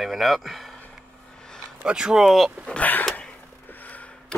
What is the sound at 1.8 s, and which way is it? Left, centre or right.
Speech, centre.